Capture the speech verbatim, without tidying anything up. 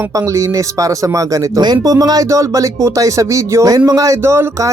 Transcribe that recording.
Panglinis para sa mga ganito. Ngayon po mga idol, balik po tayo sa video. Ngayon mga idol, kahit